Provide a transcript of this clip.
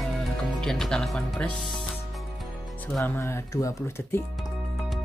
Kemudian kita lakukan press selama 20 detik.